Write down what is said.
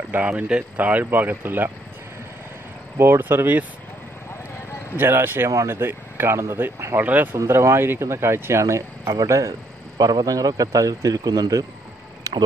ഡാമിന്റെ താഴ്ഭാഗത്തുള്ള board service ജലാശയമാണിത് കാണുന്നത്. വളരെ സുന്ദരമായിരിക്കുന്ന കാഴ്ചയാണ്. അവിടെ പർവ്വതങ്ങളൊക്കെ തളിർത്തിരിക്കുന്നുണ്ട്.